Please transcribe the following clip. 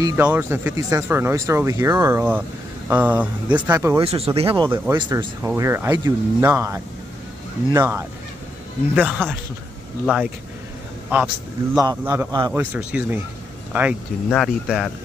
$3.50 for an oyster over here, or this type of oyster. So they have all the oysters over here. I do not like oysters, excuse me. I do not eat that.